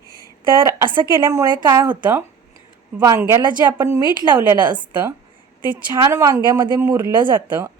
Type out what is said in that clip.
तर असं केल्यामुळे काय होतं, वांग्याला जे आपण मीठ लावलेलं असतं ते छान वांग्यामध्ये मुरलं जातं.